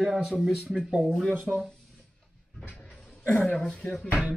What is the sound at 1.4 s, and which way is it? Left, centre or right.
Speech, centre.